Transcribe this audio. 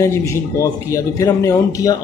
जी machine को of किया, अभी फिर हमने ऑन किया।